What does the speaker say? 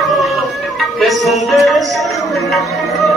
सुंदर.